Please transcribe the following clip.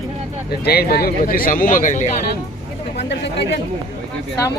જૈન બધું બધી સમૂહમાં કરી લેવાનું. 1500 કહી દે ને.